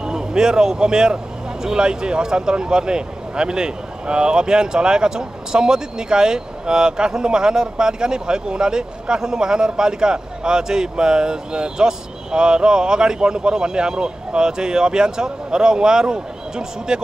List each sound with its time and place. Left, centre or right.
0.0 s speech: centre